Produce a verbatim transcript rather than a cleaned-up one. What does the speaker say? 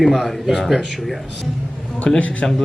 Mari, the special, yes. 클래식.